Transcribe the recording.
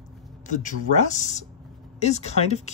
The dress is kind of